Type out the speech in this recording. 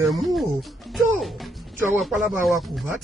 Mú o tó tí ọwọ́ pálábá wa kò bá.